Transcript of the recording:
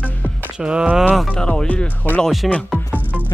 쭉 따라 올라오시면.